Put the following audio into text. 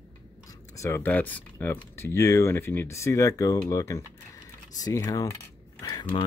So that's up to you, and if you need to see that, go look and see how my